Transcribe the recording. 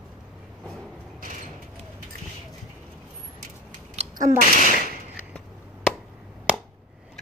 आंबा.